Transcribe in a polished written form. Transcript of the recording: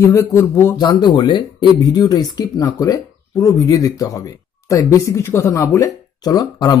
কিভাবে করব জানতে হলে এই ভিডিওটা স্কিপ না করে পুরো ভিডিও দেখতে হবে। তাই বেশি কিছু কথা না বলে চলো আরম্ভ।